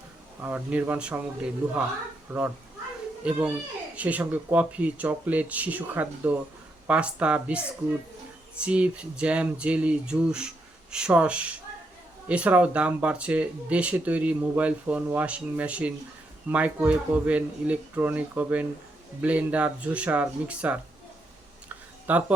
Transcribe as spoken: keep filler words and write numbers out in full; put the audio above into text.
আর নির্মাণ সামগ্রী, লোহা, রড এবং সেই সঙ্গে কফি, চকলেট, শিশু খাদ্য, pasta, biscuit, chips, jam, jelly, juice, sauce. এছাড়াও দাম বাড়ছে দেশে তৈরি mobile phone, washing machine, microwave oven, electronic oven, blender, juicer, mixer. তারপর।